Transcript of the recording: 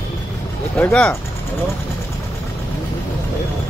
होय का?